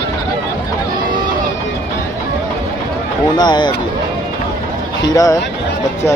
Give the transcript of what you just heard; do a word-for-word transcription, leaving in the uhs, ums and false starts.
होना है अभी, खीरा है बच्चा।